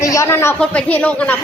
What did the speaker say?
ย้อนอนาคตไปที่โลกอนาคต